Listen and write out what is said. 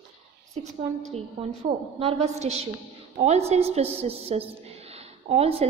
6.3.4 Nervous tissue. All cells.